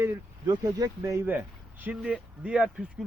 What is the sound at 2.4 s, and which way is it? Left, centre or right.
Speech, centre.